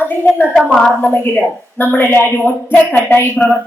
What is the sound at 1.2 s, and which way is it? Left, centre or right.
A woman's voice, left.